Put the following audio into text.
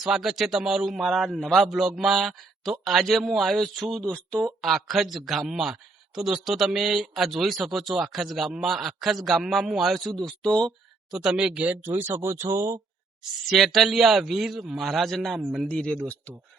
સ્વાગત છે તમારું મારા નવા બ્લોગમાં. તો આજે હું આવ્યો છું દોસ્તો આખજ ગામમાં. તો દોસ્તો, તમે આ જોઈ શકો છો આખજ ગામમાં હું આવ્યો છું દોસ્તો. તો તમે ગેટ જોઈ શકો છો, સેટલિયા વીર મહારાજના મંદિરે દોસ્તો.